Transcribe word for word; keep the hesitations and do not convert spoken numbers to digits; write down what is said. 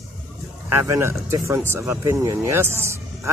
Having a difference of opinion, yes?